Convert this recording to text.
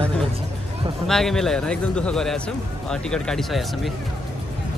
माघे मेला हेर्न एकदम दुःख गरेका छौँ। टिकट काटिसकेका छौँ है।